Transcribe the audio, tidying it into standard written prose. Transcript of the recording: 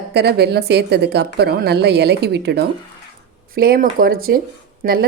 சர்க்கரை வெல்லம் சேர்த்ததுக்கு அப்புறம் நல்லா இலகி விட்டுடும். ஃப்ளேமை குறைச்சி நல்லா.